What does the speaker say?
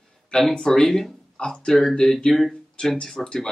Planning for Living After the Year 2041.